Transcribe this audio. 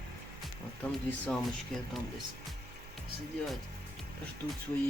От там дві самочки, а там десь сидять, ждуть свої.